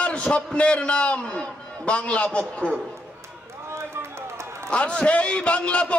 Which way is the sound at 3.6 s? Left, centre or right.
Right.